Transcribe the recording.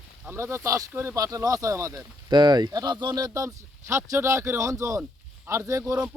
আমরা তো চাষ করি, পাটে লস হয় আমাদের। তাই? এটা জনের দাম 700 টাকা করে হন জন, আর যে গরম।